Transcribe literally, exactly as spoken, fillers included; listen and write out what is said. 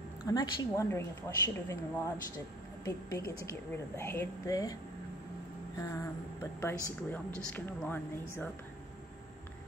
I'm actually wondering if I should have enlarged it a bit bigger to get rid of the head there. Um, but basically I'm just gonna line these up.